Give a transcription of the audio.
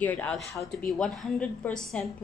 Figured out how to be 100%